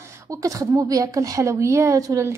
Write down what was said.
وكتخدموا بها هكا الحلويات ولا.